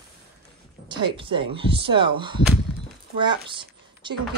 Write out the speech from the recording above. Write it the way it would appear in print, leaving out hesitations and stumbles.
type thing. So, wraps, chicken.